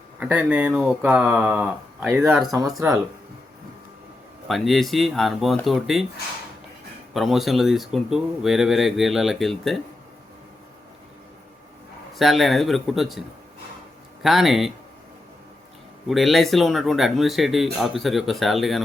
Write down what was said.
అంటే నేను ఒక 5-6 సంవత్సరాలు పనిచేసి ఆ అనుభవంతో ప్రమోషన్లు తీసుకుంటూ వేరే వేరే గ్రేడ్లలోకి వెళ్తే శాలరీ అనేది పెరుగుకుంటూ వచ్చింది. కానీ ఇప్పుడు ఎల్ఐసిలో ఉన్నటువంటి అడ్మినిస్ట్రేటివ్ ఆఫీసర్ యొక్క శాలరీ కానీ.